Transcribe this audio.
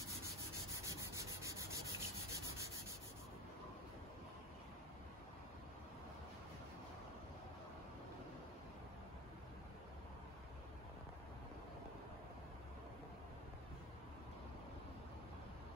(no speech)